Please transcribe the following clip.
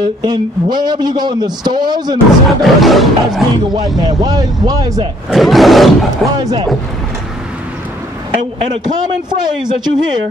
In wherever you go, in the stores, in the synagogue, as being a white man? Why is that? Why is that? And a common phrase that you hear.